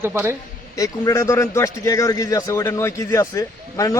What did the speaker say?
পারে? এই কুমড়াটা ধরেন 10 থেকে 11 কেজি আছে, ওইটা 9 কেজি আছে, মানে।